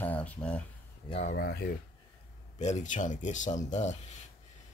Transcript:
Times, man. Y'all around here barely trying to get something done.